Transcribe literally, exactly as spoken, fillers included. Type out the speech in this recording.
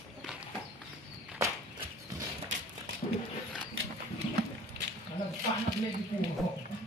Kalau cepat nak beli buku.